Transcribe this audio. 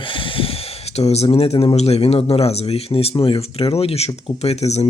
То замінити неможливо, він одноразовий, їх не існує в природі, щоб купити замінити.